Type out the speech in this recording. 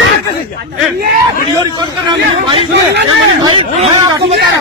Video record कर रहा हूँ भाई, मैं आपको बता रहा हूँ।